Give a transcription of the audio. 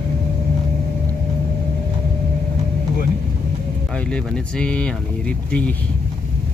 अहिले भने चाहिँ हामी रिब्दी।